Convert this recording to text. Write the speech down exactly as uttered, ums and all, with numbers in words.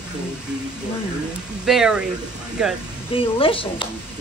Very good. Delicious.